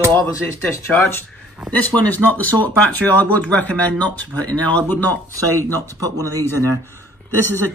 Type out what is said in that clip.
So obviously it's discharged. This one is not the sort of battery I would recommend not to put in there. I would not say not to put one of these in there. This is a